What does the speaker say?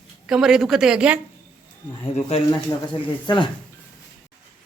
कमर हे दुखत आहे, घ्या. नाही दुखायला नसलं कशाला घ्यायचं, चला.